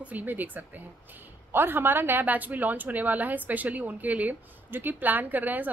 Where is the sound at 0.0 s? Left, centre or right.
Right.